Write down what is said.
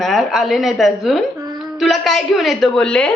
आले नाहीत अजून. तुला काय घेऊन येतो बोलले?